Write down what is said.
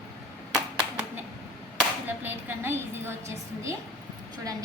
ఇలా ప్లేట్ కన్నా ఈజీగా వచ్చేస్తుంది చూడండి.